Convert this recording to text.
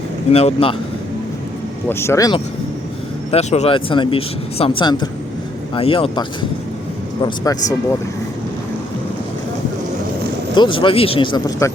І не одна. Площа Ринок теж вважається найбільш сам центр. А є отак. Проспект Свободи. Тут жвавіше, ніж на проспект.